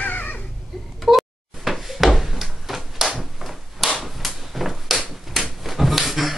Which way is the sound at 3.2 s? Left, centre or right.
Centre.